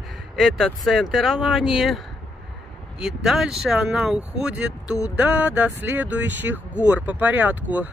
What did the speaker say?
Это центр Алании. И дальше она уходит туда, до следующих гор. По порядку.